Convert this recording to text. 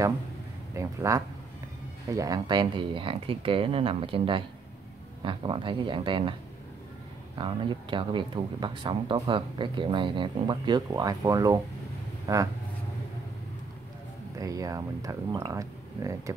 Chấm, đèn flash. Cái dải anten thì hãng thiết kế nó nằm ở trên đây. Các bạn thấy cái dải anten này đó, nó giúp cho cái việc thu cái bắt sóng tốt hơn. Cái kiểu này thì cũng bắt chước của iPhone luôn. Thì mình thử mở chụp.